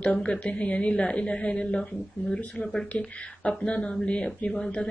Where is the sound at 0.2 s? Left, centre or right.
Left.